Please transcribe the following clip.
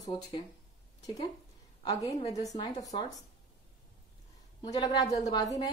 सोच के, ठीक है। Again with this Knight of Swords, मुझे लग रहा है आप जल्दबाजी में।